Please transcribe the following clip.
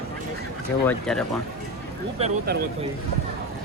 જેવો અત્યારે પણ. ઉપર ઉતારવો તો.